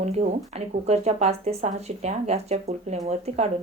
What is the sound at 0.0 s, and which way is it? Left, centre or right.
A woman's voice, right.